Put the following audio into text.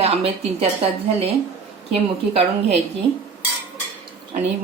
आंबे 3-4 तास झाले की मुखी काढून घ्यायची आणि.